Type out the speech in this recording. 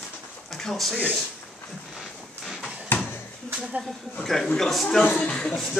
I can't see it. Okay, we've got a stealth.